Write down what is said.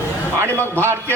आणि मग भारतीय.